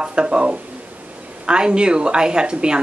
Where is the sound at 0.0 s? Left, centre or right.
Right.